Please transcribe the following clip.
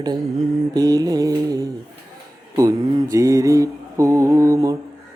പുഞ്ചിരിപ്പൂമൊ.